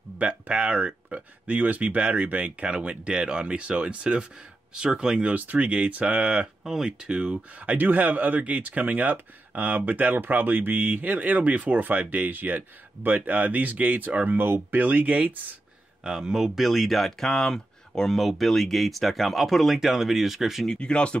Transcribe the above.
power, the USB battery bank kind of went dead on me. So instead of circling those three gates, only two. I do have other gates coming up, but that'll probably be, it'll be 4 or 5 days yet. But these gates are Mobili gates, mobili.com or mobiligates.com. I'll put a link down in the video description. You can also